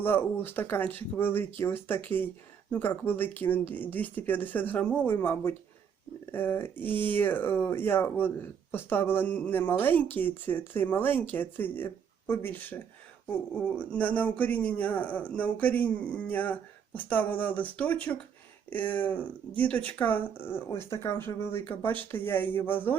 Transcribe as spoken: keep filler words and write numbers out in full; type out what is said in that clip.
У стаканчик великий, ось такий, ну як великий, він двісті п'ятдесят грамовий, мабуть. Е, І е, я поставила не маленький, цей маленький, а цей побільше. У, у, на, на укорінення, на укорінення поставила листочок. Е, Діточка ось така вже велика, бачите, я її вазон.